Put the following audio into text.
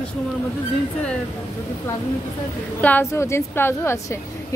সময়ের মধ্যে জিন্সের যদি প্লাজো নিতে চায়, palazzo, jeans palazzo আছে।